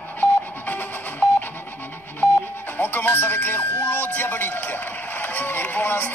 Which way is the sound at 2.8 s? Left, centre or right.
Left.